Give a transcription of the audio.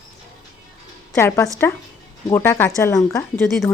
4-5টা গোটা কাঁচা লঙ্কা, যদি।